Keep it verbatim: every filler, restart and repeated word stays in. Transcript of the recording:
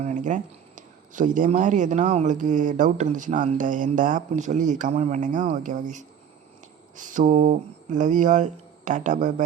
நினைக்கிறேன். ஸோ இதே மாதிரி எதுனா உங்களுக்கு டவுட் இருந்துச்சுன்னா அந்த எந்த ஆப்புன்னு சொல்லி கமெண்ட் பண்ணுங்கள். ஓகேவா guys? So love you all, tata, bye bye.